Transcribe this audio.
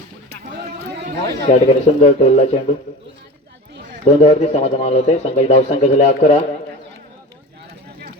त्या ठिकाणी सुंदर टोलला चेंडू. 2 धावावरती समाधान होते. संघाची धावसंख्या झाली 11.